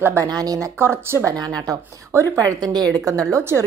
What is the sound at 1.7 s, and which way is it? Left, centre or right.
Speech, right.